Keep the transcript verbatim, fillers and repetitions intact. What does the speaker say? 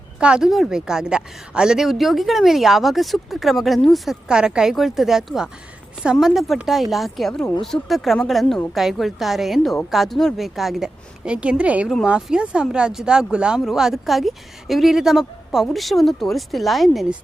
ಕಾದು ನೋಡಬೇಕಾಗಿದೆ. ಅಲ್ಲದೆ ಉದ್ಯೋಗಿಗಳ ಮೇಲೆ ಯಾವಾಗ ಸೂಕ್ತ ಕ್ರಮಗಳನ್ನು ಸರ್ಕಾರ ಕೈಗೊಳ್ತದೆ ಅಥವಾ ಸಂಬಂಧಪಟ್ಟ ಇಲಾಖೆಯವರು ಸೂಕ್ತ ಕ್ರಮಗಳನ್ನು ಕೈಗೊಳ್ತಾರೆ ಎಂದು ಕಾದು ನೋಡಬೇಕಾಗಿದೆ. ಏಕೆಂದರೆ ಇವರು ಮಾಫಿಯಾ ಸಾಮ್ರಾಜ್ಯದ ಗುಲಾಮರು. ಅದಕ್ಕಾಗಿ ಇವರು ಇಲ್ಲಿ ತಮ್ಮ ಪೌರುಷವನ್ನು ತೋರಿಸ್ತಿಲ್ಲ ಎಂದೆನಿಸ್ತು.